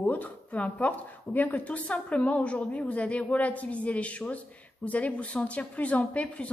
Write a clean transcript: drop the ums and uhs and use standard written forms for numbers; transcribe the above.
Autre, peu importe, ou bien que tout simplement aujourd'hui vous allez relativiser les choses, vous allez vous sentir plus en paix, plus